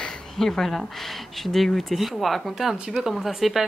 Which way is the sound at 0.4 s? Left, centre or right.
Centre.